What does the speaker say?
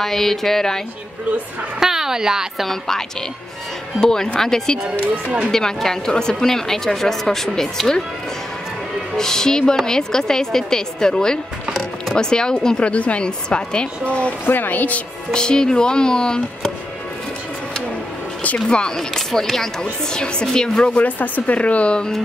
Aici erai. Ha, mă, lasă-mă în pace. Bun, am găsit demachiantul. O să punem aici jos coșulețul. Și bănuiesc că ăsta este testerul. O să iau un produs mai în spate. Punem aici și luăm ceva, un exfoliant, auzi. O să fie vlogul ăsta super.